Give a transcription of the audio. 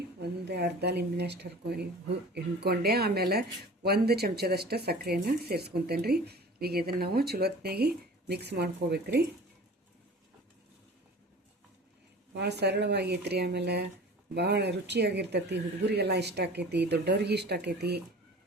ಒಂದು ಅರ್ಧ ಲಿಂಬಿನಷ್ಟು ಹಿಂಡ್ಕೊಂಡೆ. ಆಮೇಲೆ ಒಂದು ಚಮಚದಷ್ಟು ಸಕ್ಕರೆಯನ್ನು ಸೇರಿಸ್ಕೊತೇನೆ ರೀ. ಈಗ ಇದನ್ನು ನಾವು ಚಲೋತ್ನಾಗಿ ಮಿಕ್ಸ್ ಮಾಡ್ಕೋಬೇಕ್ರಿ. ಭಾಳ ಸರಳವಾಗೈತ್ರಿ, ಆಮೇಲೆ ಭಾಳ ರುಚಿಯಾಗಿರ್ತೈತಿ. ಹುಡುಗರಿಗೆಲ್ಲ ಇಷ್ಟ ಆಕೈತಿ, ದೊಡ್ಡವ್ರಿಗೆ ಇಷ್ಟ ಆಕೈತಿ.